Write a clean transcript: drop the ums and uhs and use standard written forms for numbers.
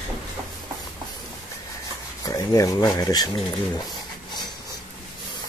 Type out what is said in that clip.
Kayaknya memang harus nunggu.